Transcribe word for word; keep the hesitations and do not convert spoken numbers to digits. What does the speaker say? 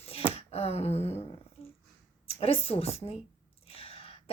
Ем, ресурсний.